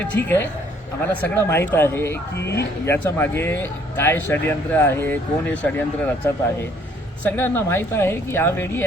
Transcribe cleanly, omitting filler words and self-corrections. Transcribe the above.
ठीक आहे, आम्हाला सगळं माहीत आहे की याच्या मागे काय षडयंत्र आहे, कोण हे षडयंत्र रचत आहे. सगळ्यांना माहीत आहे की यावेळी.